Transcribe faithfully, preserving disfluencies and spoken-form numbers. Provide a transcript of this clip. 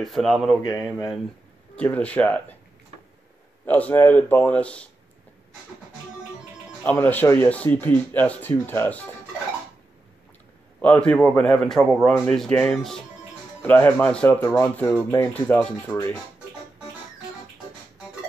Phenomenal game, and give it a shot. Now, as an added bonus, I'm gonna show you a C P S two test. A lot of people have been having trouble running these games, but I have mine set up to run through MAME two thousand three.